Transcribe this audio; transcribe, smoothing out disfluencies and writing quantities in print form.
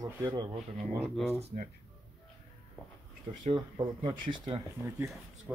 Первое, вот и мы можем просто снять. Что все полотно чисто, никаких.